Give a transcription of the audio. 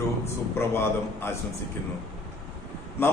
സുപ്രഭാതം ആശംസിക്കുന്നു.